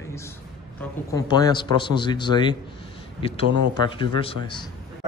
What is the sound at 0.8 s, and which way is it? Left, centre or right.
A man's voice, centre.